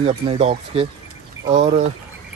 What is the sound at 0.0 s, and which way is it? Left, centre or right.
Speech, centre.